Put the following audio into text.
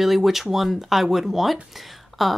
Really which one I would want.